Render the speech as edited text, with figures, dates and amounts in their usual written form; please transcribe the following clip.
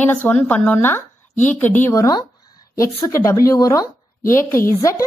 -1 பண்ணோம்னா இக்கு டி வரும், எக்ஸுக்கு டபிள்யூ வரும், ஏக்கு இசட்.